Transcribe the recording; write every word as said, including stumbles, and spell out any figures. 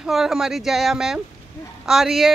और हमारी जया मैम और ये।